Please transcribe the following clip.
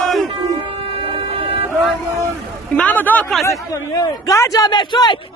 Imamo dokaze. Gađa me čovjek.